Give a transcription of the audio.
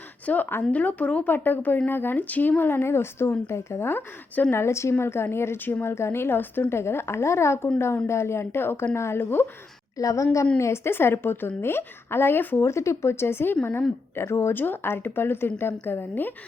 So అందులో పురుగు పట్టకపోయినా కానీ చీమలు అనేది వస్తూ ఉంటాయి కదా. సో నల్ల చీమలు కానీ ఎర్ర చీమలు కానీ ఇలా వస్తుంటాయి కదా. అలా రాకుండా ఉండాలి అంటే ఒక 4 లవంగం వేస్తే సరిపోతుంది. అలాగే ఫోర్త్ టిప్ వచ్చేసి మనం రోజు అరటిపళ్ళు తింటాం కదండి.